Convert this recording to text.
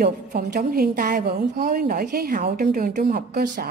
Dục phòng chống thiên tai và ứng phó biến đổi khí hậu trong trường trung học cơ sở.